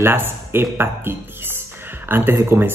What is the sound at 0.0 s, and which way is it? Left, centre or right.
Speech, right.